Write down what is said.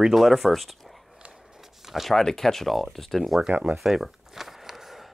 Read the letter first. I tried to catch it all. It just didn't work out in my favor.